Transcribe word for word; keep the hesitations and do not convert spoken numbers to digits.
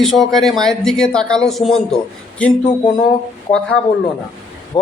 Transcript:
সহকারে মায়ের দিকে তাকালো সুমন্ত, কিন্তু কোনো কথা বলল না।